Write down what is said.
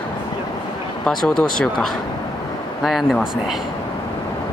場所をどうしようか悩んでますね。